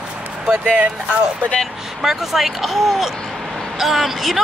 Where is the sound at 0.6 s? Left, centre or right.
Right.